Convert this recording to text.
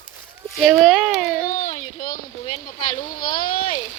เดี๋ยวเว้ย โอ้ย อยู่เทิงผู้เว้นบ่ป้าลุงเอ้ย